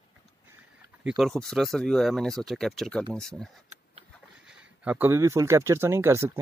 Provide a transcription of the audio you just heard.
एक और ख़ूबसूरत सा व्यू आया, मैंने सोचा कैप्चर कर लूँ इसमें। आप कभी भी फुल कैप्चर तो नहीं कर सकते।